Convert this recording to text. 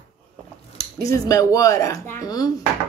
This is my water.